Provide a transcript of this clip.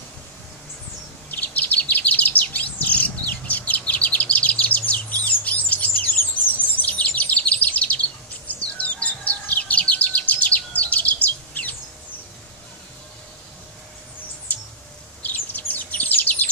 (no speech)